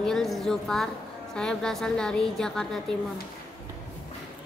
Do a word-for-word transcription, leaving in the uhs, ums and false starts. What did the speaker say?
Zufar. Saya berasal dari Jakarta Timur.